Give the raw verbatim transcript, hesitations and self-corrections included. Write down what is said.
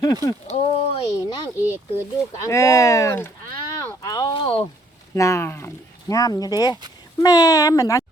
โอ้ยนางเอกเกิดอยู่กลางโคนอ้าวเอา น่านงามอยู่เด้แม่มันนะ